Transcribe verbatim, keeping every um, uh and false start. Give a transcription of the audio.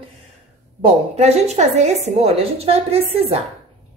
Bom, pra gente fazer esse molho, a gente vai precisar